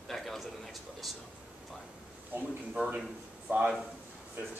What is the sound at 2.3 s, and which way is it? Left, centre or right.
Speech, right.